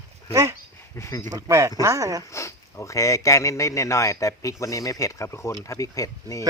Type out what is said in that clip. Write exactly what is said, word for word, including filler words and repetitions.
เอ๊ะ แปลกๆนะ โอเค แกล้งนิดๆหน่อยๆแต่พริกวันนี้ไม่เผ็ดครับทุกคน ถ้าพริกเผ็ดนี่